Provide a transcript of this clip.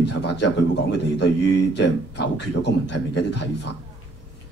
頭髮之後，佢會講佢哋對於即係否決咗公民提名嘅一啲睇法。